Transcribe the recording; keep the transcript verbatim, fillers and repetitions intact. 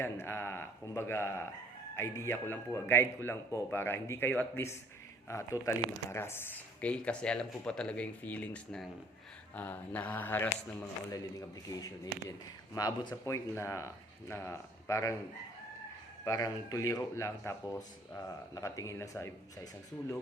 Yan, ah, kumbaga idea ko lang po, guide ko lang po para hindi kayo at least ah, totally maharas. Okay? Kasi alam ko pa talaga yung feelings ng ah, nahaharas ng mga online lending application agent. Maabot sa point na na parang parang tuliro lang, tapos ah, nakatingin lang sa sa isang sulok.